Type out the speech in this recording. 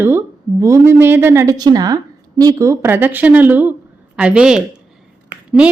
భూమి మీద నడిచిన నీకు ప్రదక్షిణలు అవే. నే.